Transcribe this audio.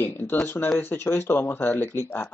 Bien, entonces una vez hecho esto, vamos a darle clic a